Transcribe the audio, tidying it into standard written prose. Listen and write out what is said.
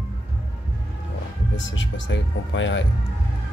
Ó, vou ver se vocês conseguem acompanhar aí.